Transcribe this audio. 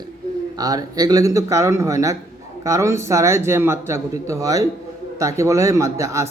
আর এগুলো কিন্তু কারণ হয় না, কারণ ছাড়াই যে মাত্রা গঠিত হয় তাকে বলা হয় মাদ্দে।